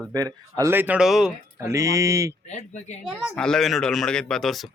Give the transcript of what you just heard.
ಬೇರೆ ಅಲ್ಲೈತ್ ನೋಡು, ಅಲ್ಲಿ ಅಲ್ಲವೇ ನೋಡು, ಅಲ್ಲಿ ಮಡಗೈತ್, ಬಾ ತೋರ್ಸು.